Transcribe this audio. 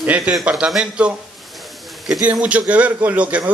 En este departamento, que tiene mucho que ver con lo que me